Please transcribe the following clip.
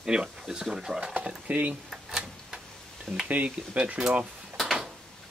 Anyway, let's give it a try. Take the key, turn the key, get the battery off.